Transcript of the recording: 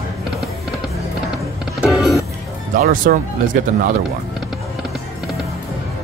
Dollar Storm, let's get another one.